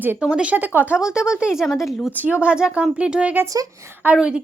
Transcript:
যে তোমাদের সাথে কথা বলতে বলতে এই যে আমাদের লুচিও ভাজা কমপ্লিট হয়ে গেছে, আর ওইদিকে।